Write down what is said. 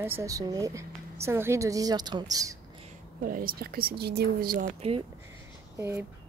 Ça a sonné. Sonnerie de 10h30. Voilà, j'espère que cette vidéo vous aura plu. Et